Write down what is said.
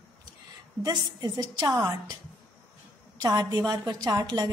This is a chart. Chart, दीवार पर chart लगे।